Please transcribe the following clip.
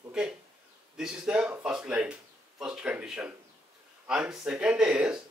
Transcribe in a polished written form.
Okay, this is the first line, first condition. And second is,